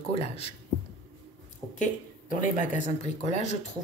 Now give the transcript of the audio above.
Bricolage. Ok? Dans les magasins de bricolage, je trouve.